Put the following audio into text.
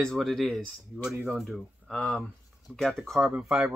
Is what it is. What are you gonna do? We got the carbon fiber.